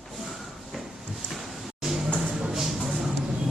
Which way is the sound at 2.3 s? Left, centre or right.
Right.